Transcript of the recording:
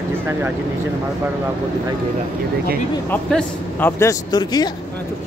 जितना भी हाजी नीचे नमाज पढ़ आपको दिखाई देगा। ये देखें। Abdest. Abdest Turkey.